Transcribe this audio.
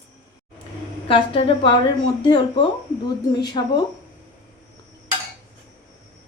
কাস্টার্ডের পাউডারের মধ্যে অল্প দুধ মিশাবো।